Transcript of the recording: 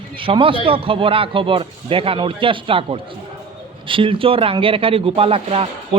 সমস্ত খবরাখবর দেখানোর চেষ্টা করছি। শিলচর রাঙ্গিরখাড়ি গোপাল আখড়া।